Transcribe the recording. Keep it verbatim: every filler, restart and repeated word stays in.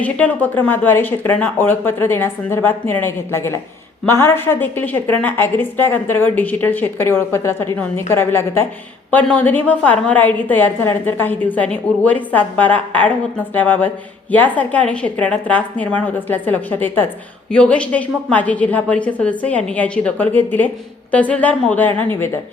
Digital उपक्रमाद्वारे शेतकऱ्यांना ओळखपत्र देण्यासंदर्भात निर्णय घेतला गेला. महाराष्ट्रात देखील शेतकऱ्यांना ॲग्रीस्टॅक अंतर्गत डिजिटल शेतकरी ओळखपत्रासाठी नोंदणी करावी लागत आहे. पण नोंदणी व farmer I D तयार झाल्यानंतर काही दिवसांनी उर्वरित सात बारा ॲड होत नसल्याबाबत यासारख्या अनेक शेतकऱ्यांना त्रास निर्माण होत असल्याचे लक्षात येताच योगेश देशमुख, माजी जिल्हा परिषद सदस्य, यांनी याची दखल घेत दिले तहसीलदार महोदयांना निवेदन.